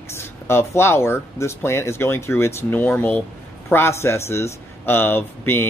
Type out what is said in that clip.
Of flower, this plant is going through its normal processes of being.